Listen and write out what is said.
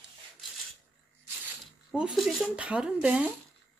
모습이 좀 다른데?